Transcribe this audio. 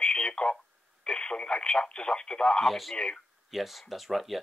You've got different chapters after that, haven't you? Yes, that's right, yeah.